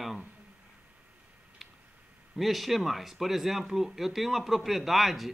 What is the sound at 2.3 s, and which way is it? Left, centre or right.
Speech, centre.